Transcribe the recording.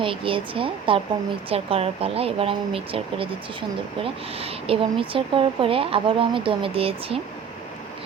হয়ে গিয়েছে। তারপর মিক্সচার করার পালা। এবার আমি মিক্সচার করে দিচ্ছি সুন্দর করে। এবার মিক্সচার করার পরে আবারও আমি দমে দিয়েছি।